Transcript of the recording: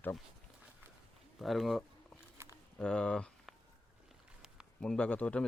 பாருங்க, முன்பக்க தோற்றம்.